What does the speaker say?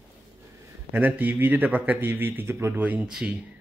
And then TV dia dah pakai TV 32 inci.